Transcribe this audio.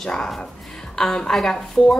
Job. I got 4